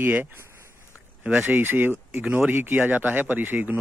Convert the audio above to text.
है। वैसे इसे इग्नोर ही किया जाता है, पर इसे इग्नोर।